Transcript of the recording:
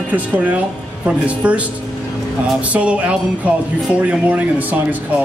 Chris Cornell from his first solo album called Euphoria Morning, and the song is called.